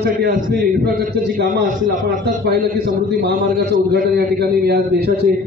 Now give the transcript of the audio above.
साठी असतील, इन्फ्रास्ट्रक्चरची कामं असतील. आपण आताच पाहिलं की समृद्धी महामार्गाचं उद्घाटन या ठिकाणी या देशाचे.